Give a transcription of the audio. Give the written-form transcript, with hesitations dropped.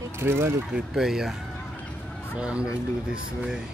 Prepare to prepare, yeah. So I'm going to do this way.